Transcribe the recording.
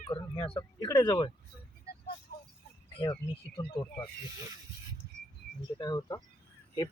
करून हे असं इकडे जवळ. हे बघ, मी इथून तोडतो असं इथून. म्हणजे काय होतं हे.